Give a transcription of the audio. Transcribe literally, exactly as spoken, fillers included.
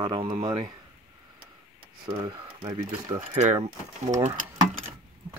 Right on the money. So maybe just a hair more.